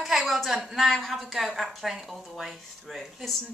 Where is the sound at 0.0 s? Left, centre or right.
Centre.